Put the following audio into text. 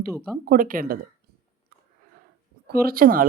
തൂക്കം കൊടുക്കേണ്ടത്. കുറച്ച് നാൾ.